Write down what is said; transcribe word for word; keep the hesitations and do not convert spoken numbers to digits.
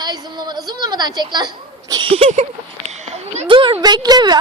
Ay zoomlamadan, zoomlamadan çek lan. Dur bekle bir.